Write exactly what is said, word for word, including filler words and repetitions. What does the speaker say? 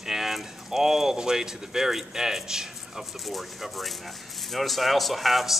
and all the way to the very edge of the board covering that. Notice I also have